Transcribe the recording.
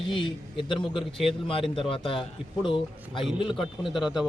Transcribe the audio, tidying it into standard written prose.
ఈ ఇద్దరు ముగ్గురికి చేతులు మారిన తర్వాత ఇప్పుడు ఆ ఇల్లులు కట్టుకున్న తర్వాత.